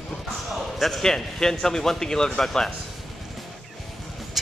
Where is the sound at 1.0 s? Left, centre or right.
Centre.